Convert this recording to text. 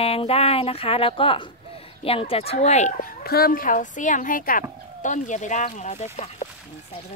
งได้นะคะ แล้วก็ ยังจะช่วยเพิ่มแคลเซียมให้กับต้นเยอเบร่าของเราด้วยค่ะใส่ไป